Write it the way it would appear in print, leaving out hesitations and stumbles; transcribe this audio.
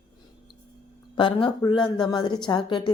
பாருங்கள், ஃபுல்லாக இந்த மாதிரி சாக்லேட்டு.